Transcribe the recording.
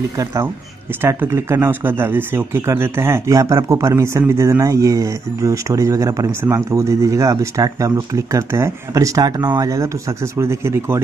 Click करता हूँ। Start पे क्लिक करना है, उसके बाद इसे ओके कर देते हैं। तो यहाँ पर आपको परमिशन भी दे देना है, ये जो स्टोरेज वगैरह परमिशन मांगता है वो दे दीजिएगा। अब स्टार्ट पे हम लोग क्लिक करते हैं, यहाँ पर स्टार्ट now आ जाएगा। तो सक्सेसफुल देखिए रिकॉर्डिंग।